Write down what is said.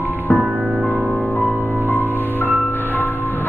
(no speech)